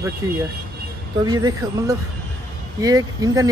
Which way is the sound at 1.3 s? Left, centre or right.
Centre.